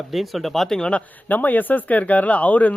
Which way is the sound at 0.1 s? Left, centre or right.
Centre.